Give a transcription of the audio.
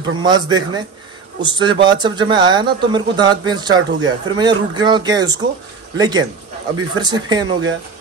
ब्रह्मास्त्र देखने। उससे बाद सब जब मैं आया ना तो मेरे को दांत पेन स्टार्ट हो गया। फिर मैंने रूट कैनाल किया उसको, लेकिन अभी फिर से पेन हो गया।